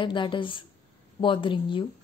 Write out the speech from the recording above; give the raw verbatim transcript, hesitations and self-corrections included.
That is bothering you.